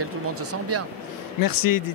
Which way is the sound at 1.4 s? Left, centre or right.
Left.